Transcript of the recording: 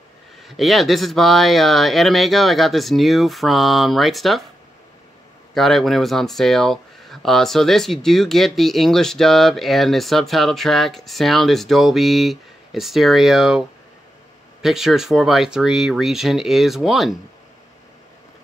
Yeah, this is by Animego. I got this new from Right Stuff. Got it when it was on sale. So this, you do get the English dub and the subtitle track. Sound is Dolby, it's stereo. Picture is 4:3, region is 1.